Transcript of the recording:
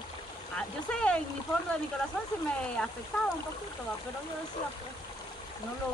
Ah, yo sé, en mi fondo de mi corazón sí me afectaba un poquito, ¿va? Pero yo decía, pues, no lo